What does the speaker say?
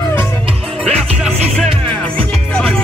Essa é sucesso!